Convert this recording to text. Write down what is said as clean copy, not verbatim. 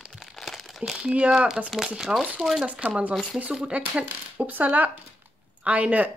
Hier, das muss ich rausholen, das kann man sonst nicht so gut erkennen. Upsala, eine